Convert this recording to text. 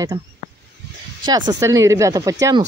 Сейчас остальные ребята подтянутся.